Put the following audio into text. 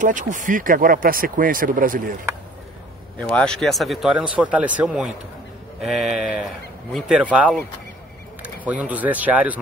Atlético fica agora para a sequência do Brasileiro? Eu acho que essa vitória nos fortaleceu muito. No intervalo, foi um dos vestiários.